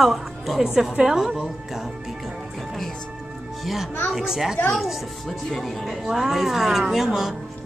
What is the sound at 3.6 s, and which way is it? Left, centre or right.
A woman's voice, centre.